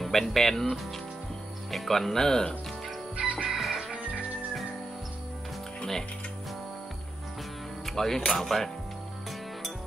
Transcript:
แบนๆ ให้ก่อนเน่อ นี่ เอาชิ้นสองไป